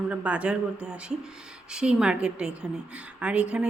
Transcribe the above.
আমরা বাজার করতে আসি, সেই মার্কেটটা এখানে। আর এখানে।